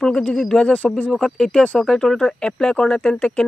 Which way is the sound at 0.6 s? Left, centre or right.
Left.